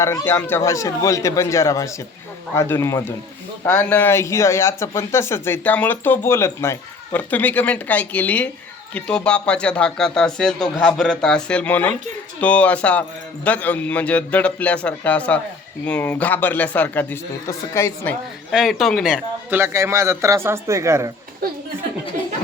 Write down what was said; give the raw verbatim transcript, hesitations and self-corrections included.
कारण ते आमच्या भाषेत बोलते, बंजारा भाषेत अधूनमधून. आणि ही याचं पण तसंच आहे, त्यामुळं तो बोलत नाही. पण तुम्ही कमेंट काय केली की तो बापाच्या धाकात असेल, तो घाबरत असेल, म्हणून तो असा द म्हणजे दडपल्यासारखा, असा अं, घाबरल्यासारखा दिसतोय. तसं काहीच नाही. ए टोंगण्या, तुला काय माझा त्रास असतोय का रे?